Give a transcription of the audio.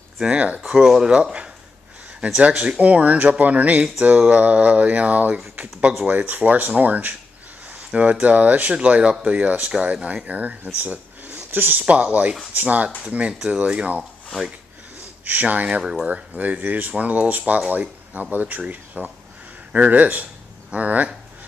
Then I coiled it up. And it's actually orange up underneath, so, you know, keep the bugs away. It's fluorescent orange. But that should light up the sky at night here. It's just a spotlight. It's not meant to, you know, like shine everywhere. They just want a little spotlight out by the tree. So here it is. All right.